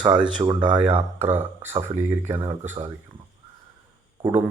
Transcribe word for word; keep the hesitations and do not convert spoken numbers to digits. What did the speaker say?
സാധിച്ചുകൊണ്ട് ആ യാത്ര സഫലീകരിക്കാൻ നിങ്ങൾക്ക് സാധിക്കുന്നു. കുടുംബ.